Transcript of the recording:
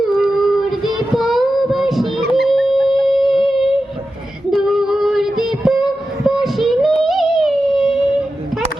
দূরদীপবাসিনী, দূরদীপবাসিনী।